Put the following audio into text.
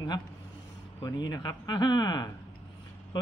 ครับ ตัวนี้นะครับ